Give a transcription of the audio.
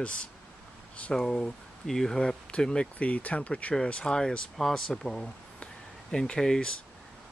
So you have to make the temperature as high as possible in case.